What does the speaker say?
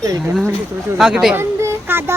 ആ, കിട്ടി. കഥ.